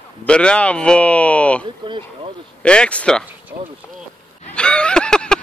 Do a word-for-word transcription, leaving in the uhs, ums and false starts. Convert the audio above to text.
Bravo! Niko ništa, odlično. Ekstra! Odlično.